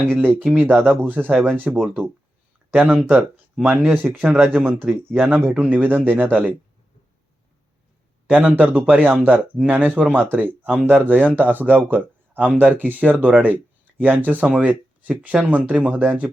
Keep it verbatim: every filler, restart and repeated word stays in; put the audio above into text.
सांगितले की मी दादा भुसे साहेबांशी बोलतो. त्यानंतर माननीय शिक्षण राज्यमंत्री यांना भेटून निवेदन देण्यात आले. त्यानंतर दुपारी आमदार ज्ञानेश्वर म्हात्रे, आमदार जयंत आसगावकर, आमदार किशोर दराडे यांच्या समवेत शिक्षण मंत्री महोदयांची.